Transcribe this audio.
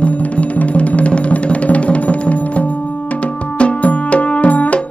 (no speech)